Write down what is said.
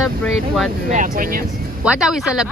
Celebrate what matters. What are we celebrating?